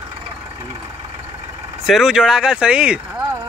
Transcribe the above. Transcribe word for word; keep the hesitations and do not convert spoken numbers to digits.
शेरू जोड़ा का सही।